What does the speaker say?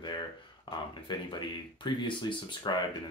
There. If anybody previously subscribed and